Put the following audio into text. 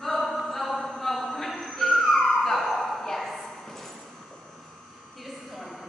Go, go, go. Come here. Get it. Go. Yes. He just doesn't want to.